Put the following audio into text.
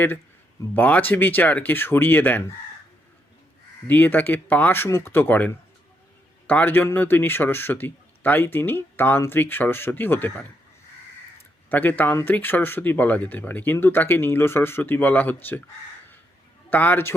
বাছ বিচারকে সরিয়ে দেন, দিয়ে তাকে পাশ মুক্ত করেন, তার জন্য তিনি সরস্বতী। তাই তিনি তান্ত্রিক সরস্বতী হতে পারেন, তাকে তান্ত্রিক সরস্বতী বলা যেতে পারে। কিন্তু তাকে নীল সরস্বতী বলা হচ্ছে। তার।